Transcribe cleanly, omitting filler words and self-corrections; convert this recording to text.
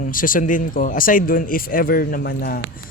Susundin ko. Aside dun, if ever naman na.